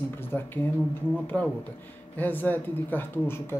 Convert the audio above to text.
Simples da Canon de uma para outra. Reset de cartucho, que